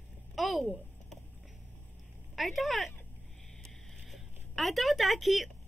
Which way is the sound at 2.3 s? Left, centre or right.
Centre.